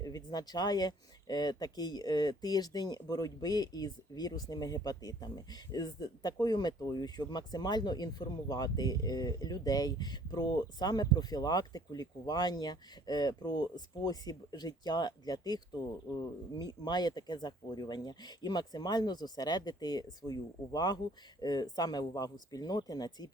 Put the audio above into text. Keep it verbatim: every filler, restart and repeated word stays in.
Відзначає е, такий е, тиждень боротьби із вірусними гепатитами з такою метою, щоб максимально інформувати е, людей про саме профілактику, лікування, е, про спосіб життя для тих, хто е, мі- має таке захворювання, і максимально зосередити свою увагу, е, саме увагу спільноти на цій.